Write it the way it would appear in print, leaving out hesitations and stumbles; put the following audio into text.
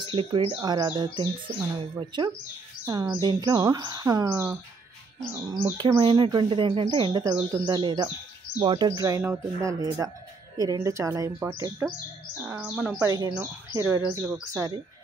Liquid or other things మనం ఇవ్వచ్చు. దీంట్లో ముఖ్యమైనటువంటిది ఏంటంటే ఎండ తగులుతుందా లేదా, వాటర్ డ్రైన్ అవుతుందా లేదా, ఈ రెండు చాలా ఇంపార్టెంట్. మనం 15-20 రోజులకు ఒకసారి.